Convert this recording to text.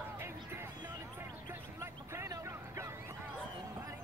And you dancing on the table, gushing like volcano. Body.